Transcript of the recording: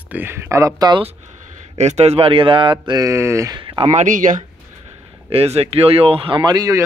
Adaptados. Esta es variedad amarilla, es de criollo amarillo. Ya.